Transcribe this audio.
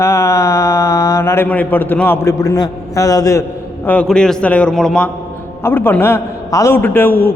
நடைமுறைப்படுத்தணும் அப்படி இப்படின்னு, அதாவது குடியரசுத் தலைவர் மூலமாக அப்படி பண்ணு. அதை விட்டுட்டு.